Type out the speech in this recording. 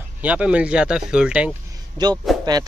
यहाँ पे मिल जाता है फ्यूल टैंक जो